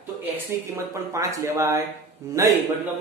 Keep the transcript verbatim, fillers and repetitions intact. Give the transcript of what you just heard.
તો x ની કિંમત પણ પાંચ લેવાય નહીં. મતલબ.